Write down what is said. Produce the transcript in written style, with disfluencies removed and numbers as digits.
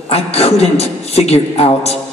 I couldn't figure out